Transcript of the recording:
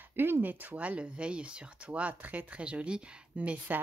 Une étoile veille sur toi, très très joli message.